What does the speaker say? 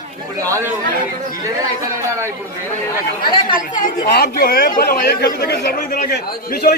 आप जो है एक घर देखे सब इधर आके।